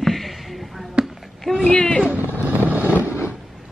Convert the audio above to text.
Come and get it.